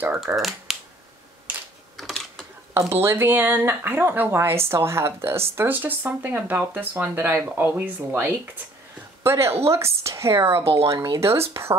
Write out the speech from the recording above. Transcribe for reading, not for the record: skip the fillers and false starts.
Darker. Oblivion. I don't know why I still have this. There's just something about this one that I've always liked, but it looks terrible on me. Those